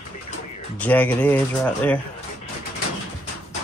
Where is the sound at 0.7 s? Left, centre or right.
Centre.